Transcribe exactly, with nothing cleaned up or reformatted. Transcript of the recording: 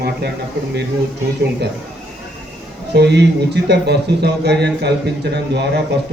మాట్లాడినప్పుడు మీరు చూసి ఉంటారు. సో ఈ ఉచిత బస్సు సౌకర్యం కల్పించడం ద్వారా ఫస్ట్.